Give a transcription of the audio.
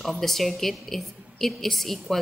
Of the circuit, it is equal.